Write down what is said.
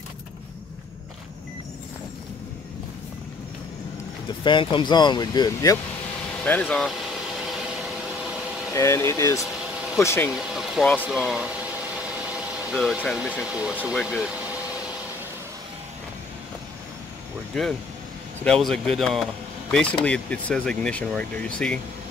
If the fan comes on, we're good. Yep, fan is on. And it is pushing across the transmission cord, so we're good. We're good. So that was a good, basically it says ignition right there. You see?